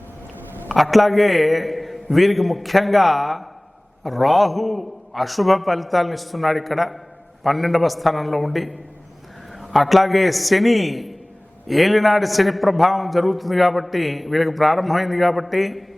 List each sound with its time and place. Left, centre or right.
0.8 s a man's voice: centre